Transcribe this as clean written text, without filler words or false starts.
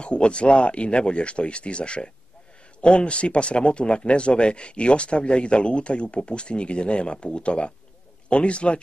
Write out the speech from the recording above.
Od zla i nevolje što ih stizaše. On sipa sramotu na knezove i ostavlja ih da lutaju po pustinji gdje nema putova. On izvlači